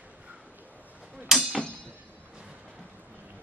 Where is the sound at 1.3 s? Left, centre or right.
Centre.